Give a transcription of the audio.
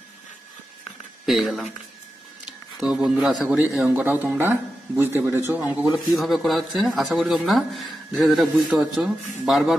পেয়ে গেলাম। তো বন্ধুরা, আশা করি এই অঙ্কটাও তোমরা বুঝতে পেরেছো। অঙ্কগুলো কিভাবে করা হচ্ছে আশা করি তোমরা ধীরে ধীরে বুঝতে পারছো। বারবার।